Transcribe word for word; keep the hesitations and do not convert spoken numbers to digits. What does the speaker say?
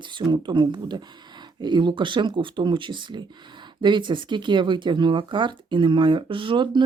Всьому тому буде. І Лукашенку в тому числі. Дивіться, скільки я витягнула карт, і немає жодної.